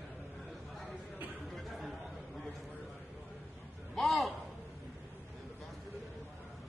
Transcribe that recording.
Mom!